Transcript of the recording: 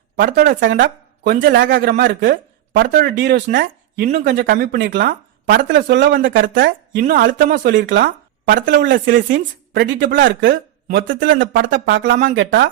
படத்தோட second half கொஞ்சம் லேக் ஆகுற மாதிரி இருக்கு. படத்தோட டியூரேஷனை இன்னும் கொஞ்சம் கம்மி பண்ணிருக்கலாம். படத்துல சொல்ல வந்த கருத்தை இன்னும் அழுத்தமா சொல்லியிருக்கலாம். படத்துல உள்ள சில சீன்ஸ் ப்ரெடிக்டபிளா இருக்கு. மொத்தத்துல இந்த படத்தை பார்க்கலாமான்னு கேட்டா.